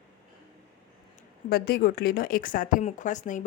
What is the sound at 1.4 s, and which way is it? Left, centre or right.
Speech, left.